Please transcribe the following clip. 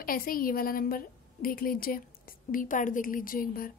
ऐसे ही ये वाला नंबर देख लीजिए, बी पार्ट देख लीजिए एक बार।